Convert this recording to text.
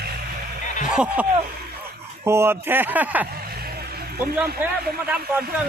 โหดแท้ ผมยอมแพ้ ผมมาดำก่อนเพื่อน